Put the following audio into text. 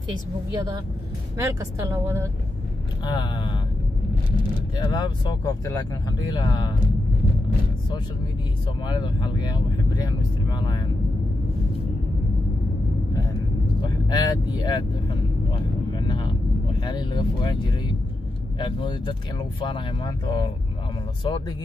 Facebookyada meel kasta la wada. Dee adaaba soo koobtay, laakiin waxaan dhihi lahaa social media Soomaalida waxaa laga yaaba waxay beryahan u isticmaalayaan wax aad iyo aad u xun, wax macnaha waxyaalihii laga fogaan jiray aad moodi dadka in lagu faanayo maanta oo ama lasoo dhigi.